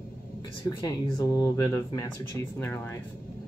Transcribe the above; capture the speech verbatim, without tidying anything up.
'Cause who can't use a little bit of Master Chief in their life?